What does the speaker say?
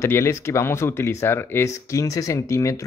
Materiales que vamos a utilizar es 15 centímetros.